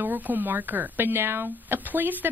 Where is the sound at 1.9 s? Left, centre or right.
Right.